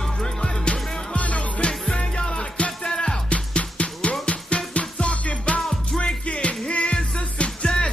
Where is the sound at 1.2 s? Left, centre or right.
Left.